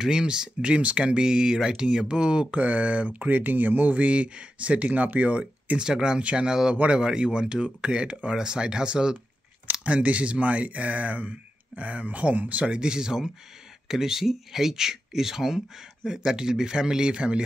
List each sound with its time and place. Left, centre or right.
0.0 s speech: centre
2.0 s speech: right
5.8 s speech: right
9.8 s speech: right
12.7 s speech: centre